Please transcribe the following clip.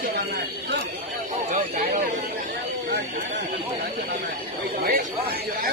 Đâu, trái đâu.